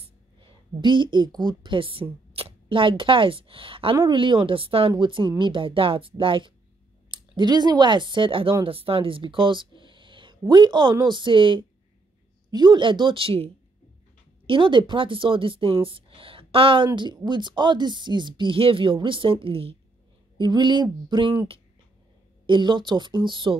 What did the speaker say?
Be a good person. Like, guys, I don't really understand what he mean by that. Like, the reason why I said I don't understand is because we all know say Yul Edochie, you know, they practice all these things, and with all this his behavior recently, it really bring a lot of insult.